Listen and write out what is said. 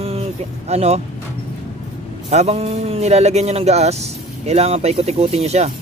Ano, habang nilalagyan nyo ng gaas, kailangan paikot-ikutin nyo siya.